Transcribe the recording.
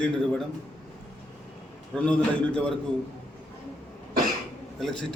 Cylinder ఇవ్వడం, 200 యూనిట్ల వరకు ఎలక్ట్రిసిటీ.